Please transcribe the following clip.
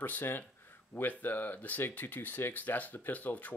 With the SIG 226. That's the pistol of choice.